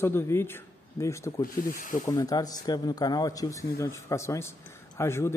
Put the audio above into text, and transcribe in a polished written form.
Gostou do vídeo? Deixe teu curtir, deixe teu comentário, se inscreve no canal, ativa o sininho de notificações, ajuda.